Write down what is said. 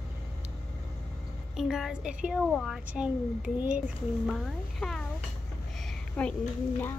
And guys, if you're watching, this is my house right now.